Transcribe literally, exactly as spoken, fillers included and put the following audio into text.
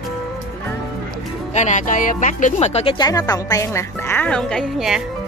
Coi nè, coi bác đứng mà coi cái trái nó toàn ten nè, đã không cả nhà.